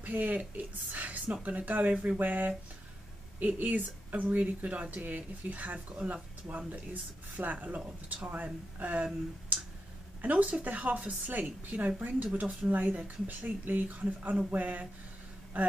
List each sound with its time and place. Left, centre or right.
0.0 s speech: right